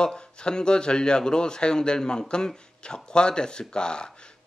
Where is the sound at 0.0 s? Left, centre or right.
Left.